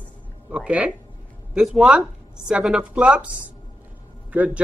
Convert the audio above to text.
Okay. This one, 7 of clubs. Good job.